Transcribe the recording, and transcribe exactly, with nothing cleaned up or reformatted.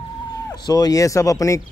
सो ये सब अपनी।